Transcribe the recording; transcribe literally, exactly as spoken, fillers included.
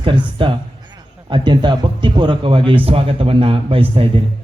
ನಮಸ್ಕರಿಸ್ತಾ ಅತ್ಯಂತ ಭಕ್ತಿಪೂರ್ವಕವಾಗಿ ಸ್ವಾಗತವನ್ನ ಬಯಸ್ತಾ ಇದ್ದೇನೆ.